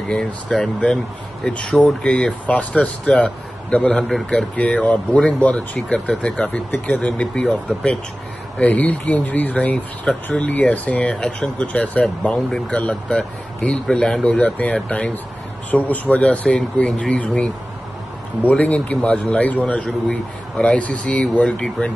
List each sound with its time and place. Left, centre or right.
0.5 s speech: centre
4.6 s speech: centre